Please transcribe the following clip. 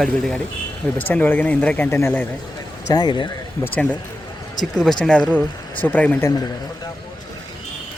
ಬಿಡಿ ಗಾಡಿ. Bus stand ಒಳಗೇನೆ Indira canteen ಎಲ್ಲ ಇದೆ. ಚೆನ್ನಾಗಿದೆ ಬಸ್ ಸ್ಟ್ಯಾಂಡ್. ಚಿಕ್ಕದು ಬಸ್ ಸ್ಟ್ಯಾಂಡ್ ಆದರೂ ಸೂಪರಾಗಿ ಮೇಂಟೈನ್ ಮಾಡಿದ್ದಾರೆ.